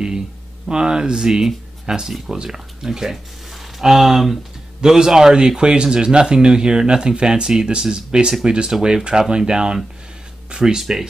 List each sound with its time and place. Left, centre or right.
0.7 s speech: right